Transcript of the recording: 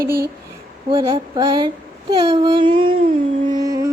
புறப்பட்டவன்.